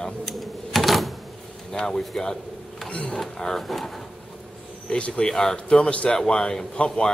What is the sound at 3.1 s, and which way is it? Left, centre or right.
Speech, centre.